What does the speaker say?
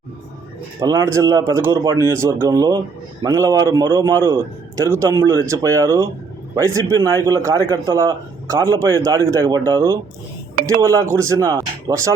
పల్నాడు జిల్లా పెదకూరపాడు నియోజకవర్గంలో మంగళవారం మరోమారు తెలుగు తమ్ముళ్లు రెచ్చిపోయారు. వైసీపీ నాయకుల కార్యకర్తల కార్లపై దాడికి తెగబడ్డారు. ఇటీవల కురిసిన వర్షాల.